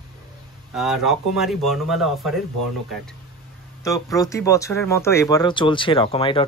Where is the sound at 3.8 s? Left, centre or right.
Centre.